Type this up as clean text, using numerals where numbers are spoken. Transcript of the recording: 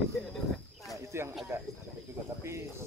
Nah, itu yang agak juga, tapi.